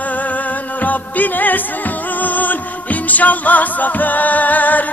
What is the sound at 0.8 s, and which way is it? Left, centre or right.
Music, left.